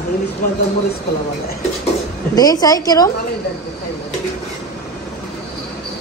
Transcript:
ইলিশ মাছ মরিচ কলা বলে। দেই চাই কিরম।